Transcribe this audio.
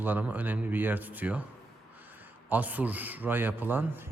Kullanımı önemli bir yer tutuyor. Asur'a yapılan